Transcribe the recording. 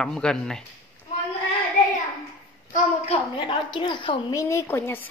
Ngắm gần này. Mọi người ơi, đây là còn một khẩu nữa, đó chính là khẩu mini của nhà.